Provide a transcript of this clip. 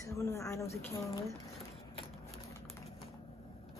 This is one of the items it came with.